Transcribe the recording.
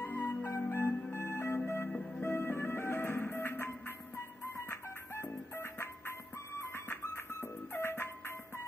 (no speech)